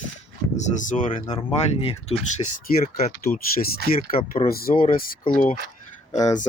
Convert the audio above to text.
Зазори нормальні. Тут шестірка, тут шестірка, прозоре скло.